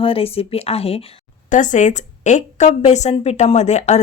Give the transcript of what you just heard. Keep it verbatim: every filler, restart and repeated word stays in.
Recipe आहे. तसेच एक कप बेसन पिठामध्ये.